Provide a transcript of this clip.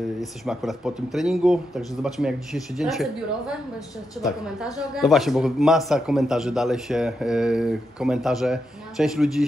Jesteśmy akurat po tym treningu, także zobaczymy, jak dzisiejszy dzień Prace się... biurowe, bo jeszcze trzeba Tak. komentarze ogarnąć. No właśnie, bo masa komentarzy, dalej się komentarze. No. Część ludzi